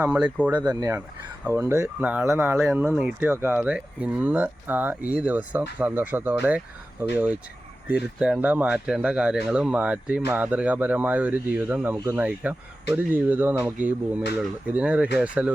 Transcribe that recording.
നമ്മളിൽ കൂടെ തന്നെയാണ്. അതുകൊണ്ട് നാളെ നാളെ എന്ന് നീട്ടി വെക്കാതെ ഇന്ന് ഈ ദിവസം സന്തോഷത്തോടെ ഉപയോഗിച്ച് തിരുത്തേണ്ട മാറ്റേണ്ട കാര്യങ്ങൾ മാറ്റി മാതൃകാപരമായ ഒരു ജീവിതം നമുക്ക് നയിക്കാം. ഒരു ജീവിതവും നമുക്ക് ഈ ഭൂമിയിലുള്ളൂ. ഇതിന് റിഹേഴ്സലും.